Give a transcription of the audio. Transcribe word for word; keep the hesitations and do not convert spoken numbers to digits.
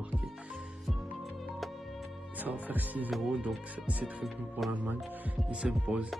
Marqué. Ça va faire six zéro, donc c'est très bien pour l'Allemagne. Il s'impose.